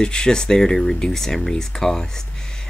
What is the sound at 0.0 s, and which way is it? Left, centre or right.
Speech, centre.